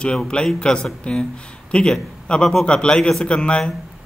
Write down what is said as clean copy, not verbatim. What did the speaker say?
जो है अप्लाई कर सकते हैं। ठीक है, अब आपको अप्लाई कैसे करना है?